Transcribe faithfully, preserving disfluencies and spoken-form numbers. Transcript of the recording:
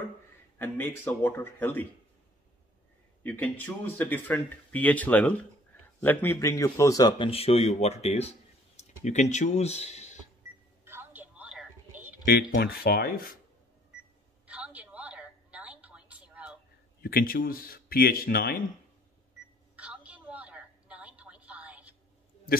And makes the water healthy. You can choose the different pH level. Let me bring you close up and show you what it is. You can choose Kangen water eight point five. Kangen water nine point zero. You can choose pH nine. Kangen water nine point five. This